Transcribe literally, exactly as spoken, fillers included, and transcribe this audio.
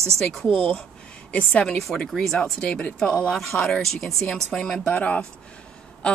To stay cool. It's seventy-four degrees out today, but it felt a lot hotter. As you can see, I'm sweating my butt off.